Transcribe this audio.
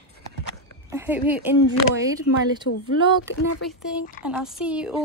I hope you enjoyed my little vlog and everything, and I'll see you all.